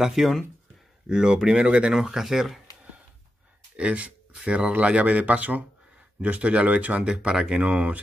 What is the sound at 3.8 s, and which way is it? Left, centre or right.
Speech, centre.